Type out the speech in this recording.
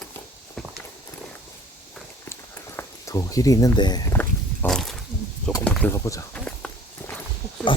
더 길이 있는데, 조금만 들어가 보자.